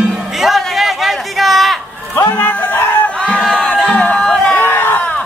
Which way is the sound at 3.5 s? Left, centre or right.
Left.